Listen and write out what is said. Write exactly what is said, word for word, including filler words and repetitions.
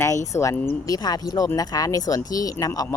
ในสวนวิภาภิรมย์นะคะ ในส่วนที่นำออกมา